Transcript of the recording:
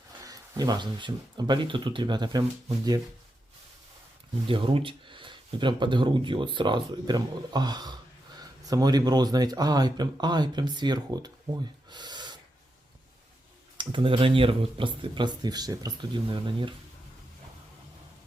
Неважно, в общем, болит вот тут, ребята, прям вот где грудь, и прям под грудью вот сразу, и прям, вот, ах, само ребро, знаете, ай, прям сверху, вот, ой. Это, наверное, нервы вот простывшие, простудил, наверное, нерв.